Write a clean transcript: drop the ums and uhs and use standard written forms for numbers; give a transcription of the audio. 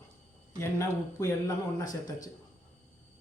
எண்ணெய், உப்பு எல்லாமே ஒன்றா சேர்த்தாச்சு.